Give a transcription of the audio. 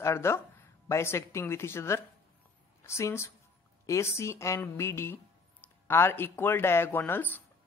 Are the bisecting with each other. Since AC and BD are equal diagonals.